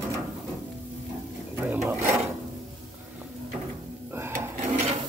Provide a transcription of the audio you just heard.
Bring them up.